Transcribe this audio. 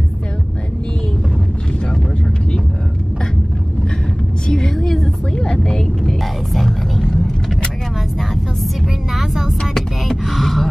So funny. She's got, where's her teeth at? She really is asleep, I think. That is so funny. Where grandma's now. It feels super nice outside today.